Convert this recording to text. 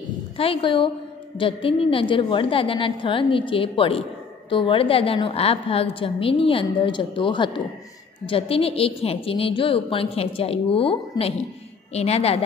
થઈ ગયો. જતીનની નજર વડદાદાના થડ નીચે પડી તો વડદાદાનો આ ભાગ જમીનની અંદર જતો હતો. જતીને એ ખેંચીને જોયું પણ ખેંચાયું નહીં. એના દાદા.